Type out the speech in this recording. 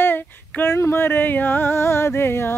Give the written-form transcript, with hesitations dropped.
ಕಣ್ಮರೆಯಾದೆಯ.